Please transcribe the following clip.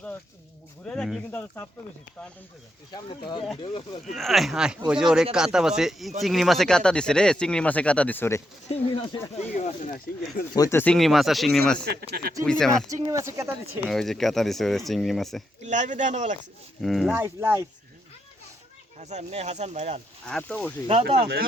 ঘুরে রাখলে কিন্তু আর চাপ তো বেশি টান টান। আয়, আয়, ওই যে ওরে কাতা বাসে, চিংড়ি মাছে কাতা দিছে রে, চিংড়ি মাছে কাতা দিছে ওরে। ওই তো চিংড়ি মাছ আর চিংড়ি মাছ, উইচা মাছ। চিংড়ি মাছের কাটা দিছে। ওই যে কাতা দিছে ওরে চিংড়ি মাছে। লাইভে দেখানো লাগছে। Live live. Hasan নে, হাসান ভাইরাল। আর তো বসে। দাও দাও।